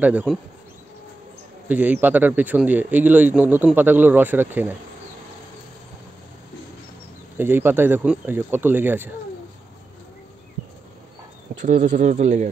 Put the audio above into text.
দেখুন, এই যে এই পাতাটার পেছন দিয়ে এইগুলো, এই নতুন পাতাগুলোর রস এরা খেয়ে নেয়। এই যে এই পাতায় দেখুন, এই যে কত লেগে আছে, ছোটো ছোটো ছোটো ছোটো লেগে আছে।